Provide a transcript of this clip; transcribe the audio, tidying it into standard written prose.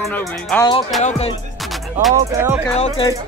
Don't know, man. Oh, okay. Oh, okay.